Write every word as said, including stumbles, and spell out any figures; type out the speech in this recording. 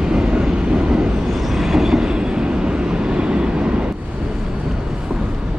(no speech)